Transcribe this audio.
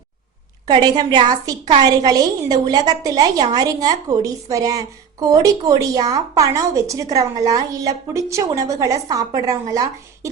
கடகம் ராசிக்காரர்களே, இந்த உலகத்துல யாருங்க கோடீஸ்வரன்? கோடி கோடியா பணம் வச்சிருக்கிறவங்களா, இல்ல பிடிச்ச உணவுகளை சாப்பிட்றவங்களா?